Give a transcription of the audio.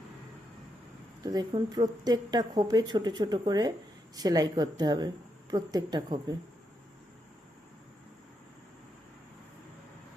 তো দেখুন, প্রত্যেকটা খোপে ছোট ছোট করে সেলাই করতে হবে, প্রত্যেকটা খোপে।